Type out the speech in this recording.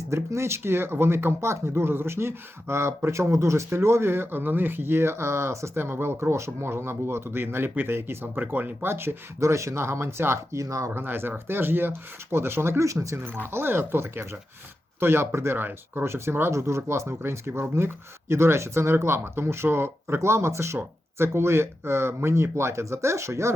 Дрібнички, вони компактні, дуже зручні, причому дуже стильові. На них є система Velcro, щоб можна було туди наліпити якісь там прикольні патчі. До речі, на гаманцях і на органайзерах теж є. Шкода, що на ключниці нема, але то таке вже. То я придираюсь. Коротше, всім раджу, дуже класний український виробник. І, до речі, це не реклама, тому що реклама — це що? Це коли мені платять за те, що я